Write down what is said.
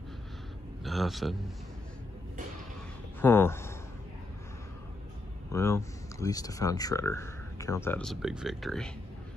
Nothing. Huh. Well, at least I found Shredder. Count that as a big victory.